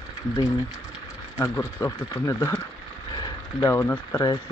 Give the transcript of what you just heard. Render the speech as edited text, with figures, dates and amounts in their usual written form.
Дыни, огурцов и помидор. Да, у нас вторая.